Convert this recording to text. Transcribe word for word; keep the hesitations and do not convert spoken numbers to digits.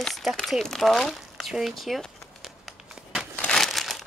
This duct tape bow, it's really cute.